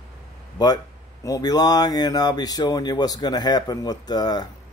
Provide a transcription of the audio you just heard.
But won't be long, and I'll be showing you what's going to happen with the